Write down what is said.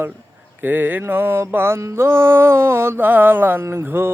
কেন বান্ধ দালান ঘর?